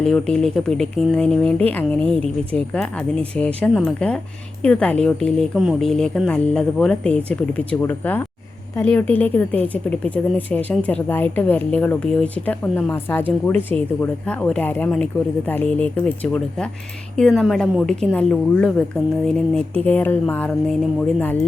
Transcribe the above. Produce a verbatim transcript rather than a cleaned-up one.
തലയോട്ടിയിലേക്ക് പിടിക്കുന്നതിന് വേണ്ടി അങ്ങനെ ഇരിപ്പിച്ചേക്കുക. അതിനുശേഷം നമുക്ക് ഇത് തലയോട്ടിയിലേക്കും മുടിയിലേക്കും നല്ലതുപോലെ തേച്ച് പിടിപ്പിച്ച് കൊടുക്കുക. തലയോട്ടിയിലേക്ക് ഇത് തേച്ച് പിടിപ്പിച്ചതിന് ശേഷം ചെറുതായിട്ട് വിരലുകൾ ഉപയോഗിച്ചിട്ട് ഒന്ന് മസാജും കൂടി ചെയ്ത് കൊടുക്കുക. ഒരു അരമണിക്കൂർ ഇത് തലയിലേക്ക് വെച്ച് കൊടുക്കുക. ഇത് നമ്മുടെ മുടിക്ക് നല്ല ഉള്ളു വെക്കുന്നതിനും നെറ്റികയറൽ മാറുന്നതിനും മുടി നല്ല